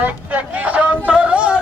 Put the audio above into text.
দেখতে কি সুন্দর।